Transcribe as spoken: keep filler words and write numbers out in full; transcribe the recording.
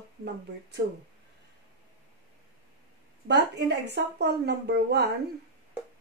Number two. But in example number one,